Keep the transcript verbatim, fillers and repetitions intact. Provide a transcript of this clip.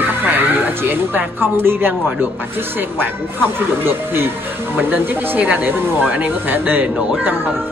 Khách hàng, nhiều anh chị em chúng ta không đi ra ngoài được và chiếc xe của bạn cũng không sử dụng được thì mình nên chiếc cái xe ra để bên ngoài, anh em có thể đề nổ trong vòng.